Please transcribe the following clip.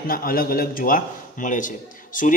અલગ અલગ જોવા મળે છે. સૂર્ય.